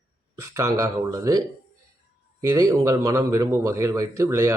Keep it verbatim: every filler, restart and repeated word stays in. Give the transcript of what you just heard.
ஸ்ட்ராங்காக உள்ளது. இதை உங்கள் மனம் விரும்பும் வகையில் வைத்து விளையாட.